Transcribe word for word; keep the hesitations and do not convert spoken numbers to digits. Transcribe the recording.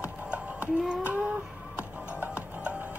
No.